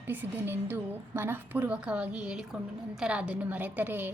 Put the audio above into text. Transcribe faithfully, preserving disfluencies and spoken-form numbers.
ಅರ್ಪಿಸಿದೆನೆಂದು ಮನಃಪೂರ್ವಕವಾಗಿ ಹೇಳಿಕೊಂಡು ನಂತರ ಅದನ್ನು ಮರೆತರೆ.